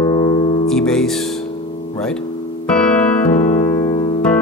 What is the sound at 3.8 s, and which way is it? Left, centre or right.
Electric piano, left.